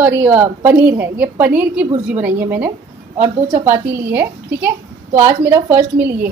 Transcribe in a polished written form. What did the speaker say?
Sorry paneer है, ये पनीर की भुर्जी बनाई है मैंने और 2 चपाती ली है, ठीक है। तो आज मेरा फर्स्ट मील ये।